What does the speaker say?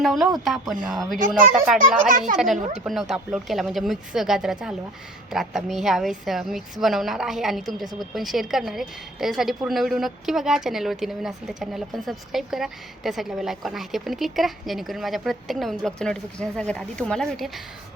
बनवला होता पण व्हिडिओ नव्हता काढला आणि चॅनलवरती पण नव्हता अपलोड केला, म्हणजे मिक्स गाजराचा हलवा. तर आता मी ह्यावेळेस मिक्स बनवणार आहे आणि तुमच्यासोबत पण शेअर करणार आहे. त्याच्यासाठी पूर्ण व्हिडिओ नक्की बघा. चॅनलवरती नवीन असेल तर चॅनलला पण सबस्क्राईब करा, त्यासाठी बेल आयकॉन आहे ते पण क्लिक करा, जेणेकरून माझ्या प्रत्येक नवीन ब्लॉगचं नोटिफिकेशन सगळ्यात आधी तुम्हाला भेटेल.